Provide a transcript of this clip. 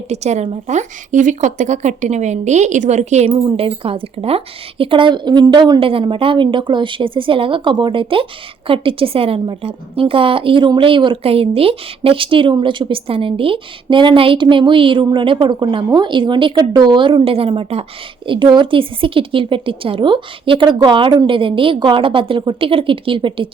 పెట్టించారనమాట. ఇవి కొత్తగా కట్టినవండి, ఇది వరకు ఏమి ఉండేవి కాదు. ఇక్కడ విండో ఉండేదనమాట. ఆ విండో క్లోజ్ చేసేసి ఇలాగ కబోర్డ్ అయితే కట్టించేసారనమాట. ఇంకా ఈ రూమ్లో ఈ వర్క్ అయ్యింది. నెక్స్ట్ ఈ రూమ్లో చూపిస్తానండి. నేను నైట్ మేము ఈ రూమ్లోనే పడుకున్నాము. ఇదిగోండి, ఇక్కడ డోర్ ఉండేదనమాట. ఈ డోర్ తీసేసి కిటికీలు పెట్టించారు. ఇక్కడ గోడ ఉండేదండి. గోడ బద్దలు కొట్టి ఇక్కడ కిటికీలు పెట్టించారు.